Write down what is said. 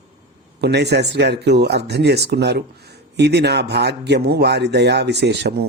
పున్నయ్య శాస్త్రి గారికి అర్థం చేసుకున్నారు. ఇది నా భాగ్యము, వారి దయా విశేషము.